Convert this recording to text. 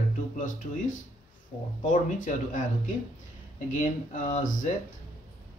2 plus 2 is 4. Power means you have to add, okay. Again, z.